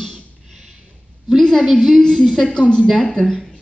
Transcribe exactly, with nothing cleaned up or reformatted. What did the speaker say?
Vous les avez vues, ces sept candidates.